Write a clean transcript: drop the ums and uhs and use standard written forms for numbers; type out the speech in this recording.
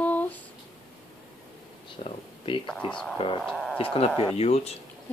So pick this bird. This is gonna be a huge.